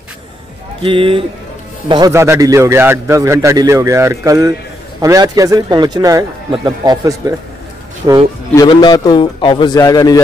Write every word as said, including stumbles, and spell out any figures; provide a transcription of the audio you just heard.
कि बहुत ज़्यादा डिले हो गया, आठ दस घंटा डिले हो गया। और कल हमें आज कैसे भी पहुंचना है मतलब ऑफिस पे, तो ये बंदा तो ऑफिस जाएगा नहीं।